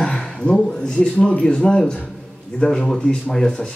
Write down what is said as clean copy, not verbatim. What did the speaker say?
Ну, здесь многие знают, и даже вот есть моя соседка.